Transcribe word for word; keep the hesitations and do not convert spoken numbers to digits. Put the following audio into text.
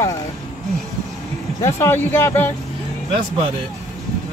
That's all you got back? That's about it.